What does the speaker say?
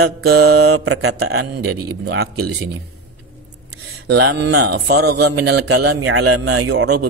Ke perkataan dari Ibnu Aqil di sini. Lamma faragha minal Kalami ala ma yu'rabu.